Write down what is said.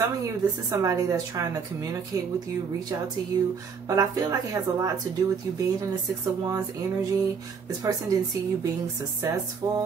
Some of you, this is somebody that's trying to communicate with you, reach out to you, but I feel like it has a lot to do with you being in the Six of Wands energy. This person didn't see you being successful.